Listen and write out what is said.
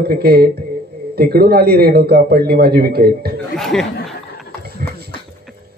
Cricket, तिकडून आली रेणुका, पडली माझी विकेट.